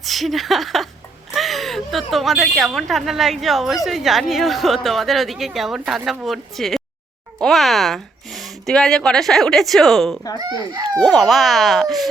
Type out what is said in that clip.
না। তো তোমাদের কেমন ঠান্ডা লাগছে অবশ্যই জানিও, তোমাদের ওদিকে কেমন ঠান্ডা পড়ছে। ওমা, তুমি আজকে কটার সময় উঠেছো? ও বাবা।